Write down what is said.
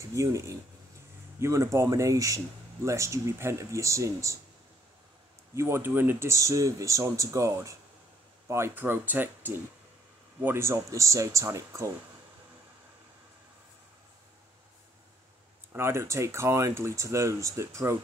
Community, you're an abomination, lest you repent of your sins. You are doing a disservice unto God by protecting what is of this satanic cult. And I don't take kindly to those that